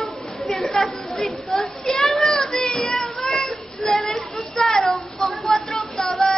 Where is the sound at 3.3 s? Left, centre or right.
Centre.